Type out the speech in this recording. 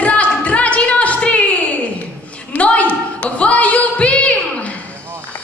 Drag, dragii noștri! Noi vă iubim!